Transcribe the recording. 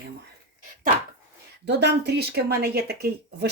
Так, додам трішки, в мене є такий.